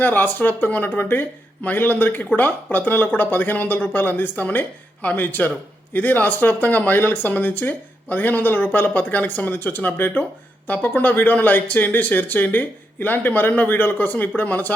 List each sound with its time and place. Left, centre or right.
0.0 s speech: left